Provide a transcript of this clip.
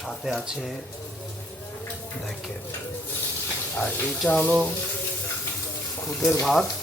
সাথে আছে দেখেন, আর এইটা হলো খুদের ভাত।